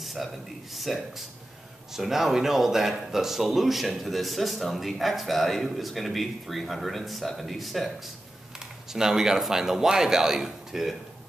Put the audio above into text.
376. So now we know that the solution to this system, the x value, is going to be 376. So now we got to find the y value to